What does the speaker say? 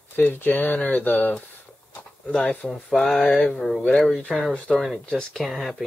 5th gen or the iPhone 5 or whatever you're trying to restore and it just can't happen.